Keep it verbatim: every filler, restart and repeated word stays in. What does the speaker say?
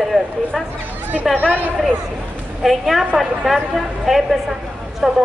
Περιοχή μας, στη Μεγάλη Βρύση. Εννιά παλικάρια έπεσαν στο